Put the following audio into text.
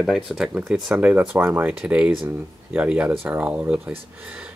Midnight, so technically it's Sunday. That's why my todays and yada yadas are all over the place.